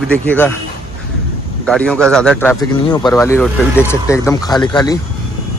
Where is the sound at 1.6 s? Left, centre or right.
Centre.